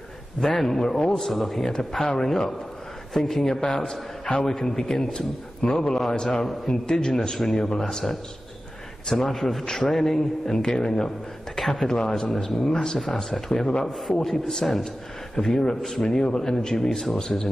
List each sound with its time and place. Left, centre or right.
0.4 s a man's voice: centre
5.6 s a man's voice: left
9.0 s a man's voice: centre
11.5 s a sound: centre
11.8 s a man's voice: centre
12.2 s a man's voice: centre